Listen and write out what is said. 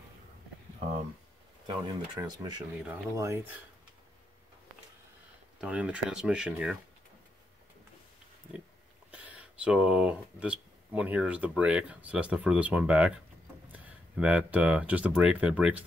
Down in the transmission, need out of light. Down in the transmission here. So this one here is the brake, so that's the furthest one back. And that just the brake that brakes.